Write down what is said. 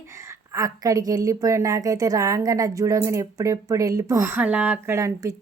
అక్కడికి వెళ్ళిపోయి నాకైతే రాగానే అది చూడంగానే ఎప్పుడెప్పుడు వెళ్ళిపోవాలా అక్కడ అనిపించింది.